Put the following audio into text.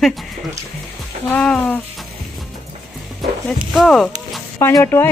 Wow. Let's go. 5 Batua.